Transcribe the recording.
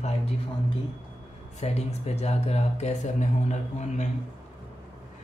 5G phone की settings पे जाकर आप कैसे अपने होनर फ़ोन में।